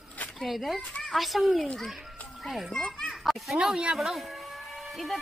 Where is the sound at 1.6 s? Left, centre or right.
Centre.